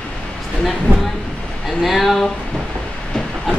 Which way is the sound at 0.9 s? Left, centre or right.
Right.